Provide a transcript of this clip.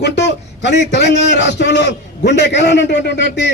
కానీ తెలంగాణ రాష్ట్రంలో గుండెకాయలు ఉన్నటువంటి.